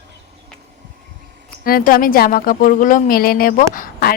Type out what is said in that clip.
তো আমি জামা কাপড়গুলো মেলে নেব। আর